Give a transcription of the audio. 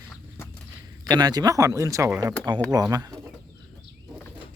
ก็น่าจะมาฮอดมื้ออื่นเช้าล่ะครับ เอาหกล้อมา